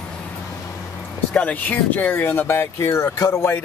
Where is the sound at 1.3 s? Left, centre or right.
Left.